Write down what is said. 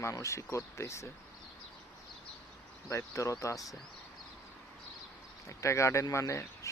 মানুষই করতেছে, দায়িত্বরত আছে। একটা গার্ডেন মানে।